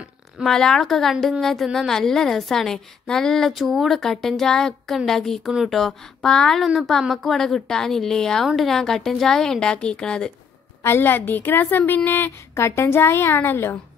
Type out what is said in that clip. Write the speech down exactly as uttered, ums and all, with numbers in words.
മലയാളമൊക്കെ കണ്ടിങ്ങനെ തിന്നാൽ നല്ല രസമാണ്. നല്ല ചൂട് കട്ടൻ ചായ ഒക്കെ ഉണ്ടാക്കിയിരിക്കണു കേട്ടോ. പാലൊന്നും ഇപ്പം അമ്മക്ക് ഇവിടെ കിട്ടാനില്ലേ, അതുകൊണ്ട് ഞാൻ കട്ടൻ ചായ ഉണ്ടാക്കിയിരിക്കണത്. അല്ല, ഇതിക്ക് രസം പിന്നെ കട്ടൻ ചായ ആണല്ലോ.